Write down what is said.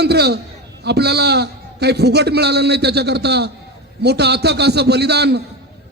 आपल्याला काही फुकट मिळालं नाही, त्याच्याकरता मोठं अथक असं बलिदान.